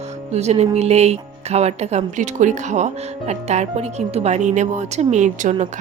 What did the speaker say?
দুজনে মিলে এই খাবারটা কমপ্লিট করি খাওয়া, আর তারপরে কিন্তু বানিয়ে নেবো হচ্ছে মেয়ের জন্য।